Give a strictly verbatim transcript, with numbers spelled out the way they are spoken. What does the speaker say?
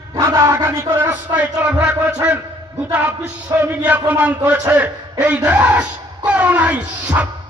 গাদাগাদি করে রাস্তায় চলাফেরা করেছেন। গোটা বিশ্ব মিডিয়া প্রমাণ করেছে এই দেশ করোনায় সব।